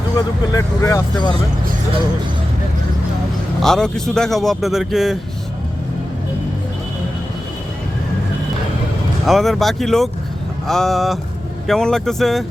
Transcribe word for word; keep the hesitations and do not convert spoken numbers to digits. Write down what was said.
যোগাযোগ করলে ট্যুরে আসতে পারবেন। তো আরও কিছু দেখাবো আপনাদেরকে। আমাদের বাকি লোক, কেমন লাগতেছে?